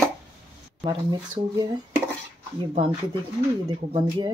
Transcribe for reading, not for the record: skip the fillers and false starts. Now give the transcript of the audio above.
हमारा मिक्स हो गया है। ये बांध के देखेंगे, ये देखो बन गया है।